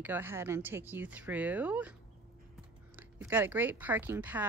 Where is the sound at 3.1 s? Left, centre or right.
Centre.